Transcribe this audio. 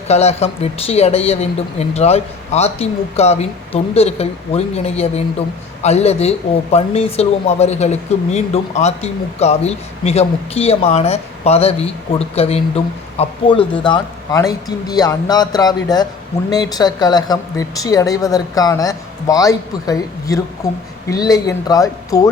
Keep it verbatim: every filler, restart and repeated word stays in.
கழகம் வெற்றி அடைய வேண்டும் என்றால் அதிமுகவின் தொண்டர்கள் ஒருங்கிணைய வேண்டும். அல்லது ஓ. பன்னீர்செல்வம் அவர்களுக்கு மீண்டும் அதிமுகவில் மிக முக்கியமான பதவி கொடுக்க வேண்டும். அப்பொழுதுதான் அனைத்திந்திய அண்ணா திராவிட முன்னேற்றக் கழகம் வெற்றி அடைவதற்கான வாய்ப்புகள் இருக்கும். இல்லை என்றால் தோல்வி.